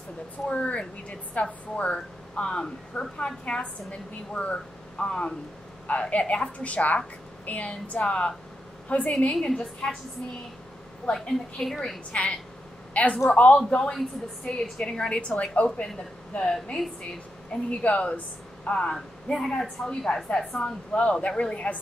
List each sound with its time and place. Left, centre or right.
0.5 s a woman's voice: left
9.2 s speech: centre
11.6 s speech: centre
12.1 s speech: left
13.9 s speech: centre
17.5 s a woman's voice: left
18.7 s speech: centre
19.8 s speech: left